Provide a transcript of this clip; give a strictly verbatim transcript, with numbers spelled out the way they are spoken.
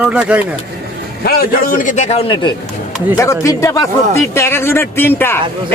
দেখাই না। হ্যাঁ, জনগণকে দেখাও নেটে। দেখো, তিনটা পাসপোর্ট, তিনটা, এক একজনের তিনটা।